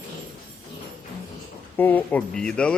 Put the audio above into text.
Пообідали.